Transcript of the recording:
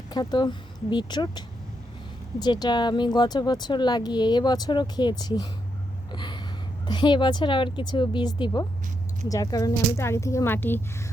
বিখ্যাত বিটরুট, যেটা আমি গত বছর লাগিয়ে এবছরও খেয়েছি। তাই এবছর আবার কিছু বীজ দিব, যার কারণে আমি তো আগে থেকে মাটি